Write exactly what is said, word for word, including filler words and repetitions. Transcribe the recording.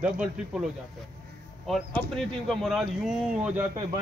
Double triple हो जाता है और अपनी टीम का मोराल यूं हो जाता है।